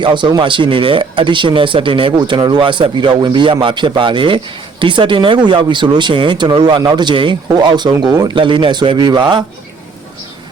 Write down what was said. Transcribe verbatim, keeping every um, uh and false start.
အောက်ဆုံးမှာရှိနေတဲ့ additional setting တွေကိုကျွန်တော်တို့ကဆက်ပြီးတော့ဝင်ပေးရမှာဖြစ်ပါတယ်ဒီ setting တွေကိုရောက်ပြီဆိုလို့ရှိရင်ကျွန်တော်တို့ကနောက်တစ်ကြိမ်ဟိုးအောက်ဆုံးကိုလက်လေးနဲ့ဆွဲပေးပါ။